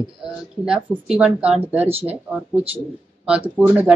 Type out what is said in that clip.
खिलाफ 51 कांड दर्ज है और कुछ महत्वपूर्ण।